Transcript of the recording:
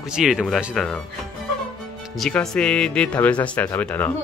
口入れても出してたな。自家製で食べさせたら食べたな。